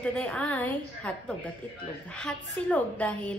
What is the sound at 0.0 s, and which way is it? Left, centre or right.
Speech, centre.